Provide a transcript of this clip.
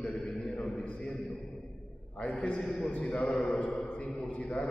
Intervinieron diciendo: Hay que circuncidar a los